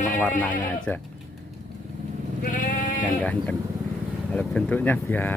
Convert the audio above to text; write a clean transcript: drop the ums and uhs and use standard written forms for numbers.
Cuma warnanya aja yang ganteng. Kalau bentuknya biasa.